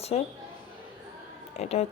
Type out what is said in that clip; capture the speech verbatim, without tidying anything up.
এটা।